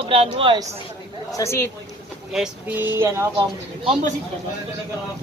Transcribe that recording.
Brand Wars. Sa seat, SB, ano, composite ba to?